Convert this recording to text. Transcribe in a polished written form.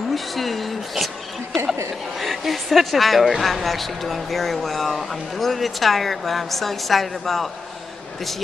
You're such a dork. I'm actually doing very well. I'm a little bit tired, but I'm so excited about this.